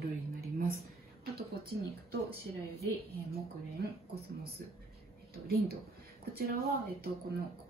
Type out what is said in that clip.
類になります。あとこっちに行くと白百合、木蓮、コスモス、リンド。こちらは、ここ